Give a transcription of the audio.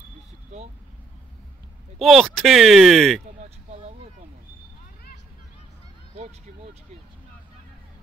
Бисептол. Ох ты! Это мочеполовой, по-моему. Почки, мочки.